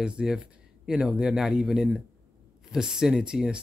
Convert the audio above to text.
As if, you know, they're not even in the vicinity and